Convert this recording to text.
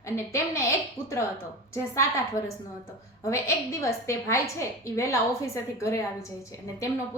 અને તેમને એક પુત્ર હતો જે 7-8 વર્ષનો હતો. હવે એક દિવસ તે ભાઈ છે એ વહેલા ઓફિસેથી ઘરે આવી જાય છે અને તેમનો